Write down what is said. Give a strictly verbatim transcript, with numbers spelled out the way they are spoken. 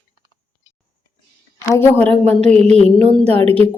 ಹಾಗೆ ಹೊರಗೆ ಬಂದರೆ ಇಲ್ಲಿ ಇನ್ನೊಂದು ಅಡುಗೆ.